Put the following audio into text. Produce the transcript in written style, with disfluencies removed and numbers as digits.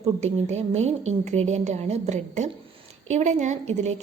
പുഡിങ്ങിന്റെ main ingredient ആണ് bread. ഇവിടെ ഞാൻ ഇതിലേക്ക്